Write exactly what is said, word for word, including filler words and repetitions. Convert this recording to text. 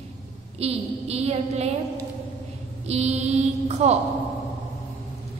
ઈ, ઈ એટલે ઈ ખ.